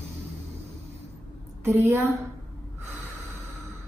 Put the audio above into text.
3.